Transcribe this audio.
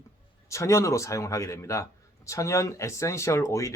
천연으로 사용을 하게 됩니다. 천연 essential oil.